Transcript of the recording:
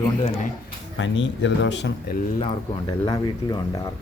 അതുകൊണ്ട് തന്നെ പനി, ജലദോഷം എല്ലാവർക്കും ഉണ്ട്, എല്ലാ വീട്ടിലും ഉണ്ട്.